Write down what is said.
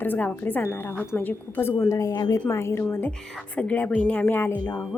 गावाकडे जाणार आहोत. म्हणजे खूपच गोंधळ आहे यावेळेस माहेरमध्ये. सगळ्या बहिणी आम्ही आलेलो आहोत.